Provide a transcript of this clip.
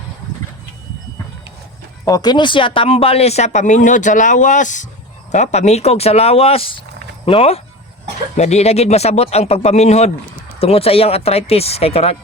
O kini siya tambal ni sa paminhod sa lawas, ha, pamikog sa lawas, no? Nga di na gid masabot ang pagpaminhod tungod sa iyang arthritis kay.